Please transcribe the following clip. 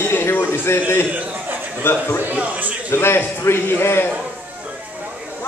You didn't hear what you said, Dave? About three, the last three he had.